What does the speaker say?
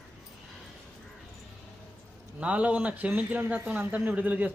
నాలో ఉన్న క్షమించలేని తత్వాన్ని అంతటిని విడుదల చేస్తున్నాను.